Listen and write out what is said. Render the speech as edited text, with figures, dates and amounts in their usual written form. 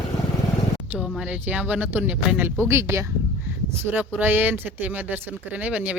જો અમારે જ્યાં આવવાનું હતું ને ફાઇનલ પૂગી ગયા. સુરાપુરા એને છે તે મેં દર્શન કરીને આવ્યા.